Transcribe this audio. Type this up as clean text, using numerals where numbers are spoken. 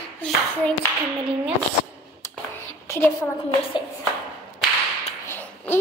Gente, câmerinhas. Queria falar com vocês.